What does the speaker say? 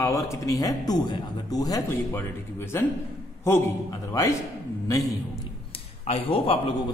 Power कितनी है, 2 है। अगर 2 है तो ये क्वाड्रेटिक इक्वेशन होगी, अदरवाइज नहीं होगी। I hope आप लोगों को।